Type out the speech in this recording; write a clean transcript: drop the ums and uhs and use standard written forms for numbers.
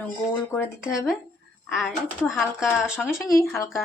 গোল করে দিতে হবে। আর একটু হালকা সঙ্গে সঙ্গেই হালকা।